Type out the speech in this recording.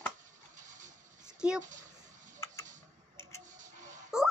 Skip.